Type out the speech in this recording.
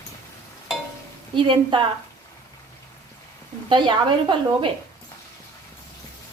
ఇది ఎంత? ఎంత? 50 రూపాయలు లోపే.